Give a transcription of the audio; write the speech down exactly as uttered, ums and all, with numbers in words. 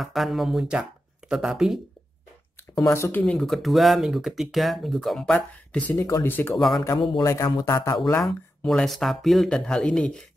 Akan memuncak. Tetapi memasuki minggu kedua, minggu ketiga, minggu keempat, di sini kondisi keuangan kamu mulai kamu tata ulang, mulai stabil, dan hal ini